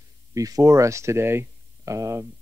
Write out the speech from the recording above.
Before us today.